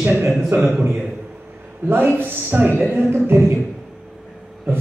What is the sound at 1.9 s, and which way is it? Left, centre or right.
Speech, right.